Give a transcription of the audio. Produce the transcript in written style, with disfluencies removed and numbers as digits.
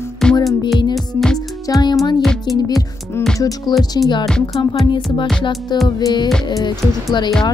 Umarım beğenirsiniz. Can Yaman yepyeni bir çocuklar için yardım kampanyası başlattı ve çocuklara yardım.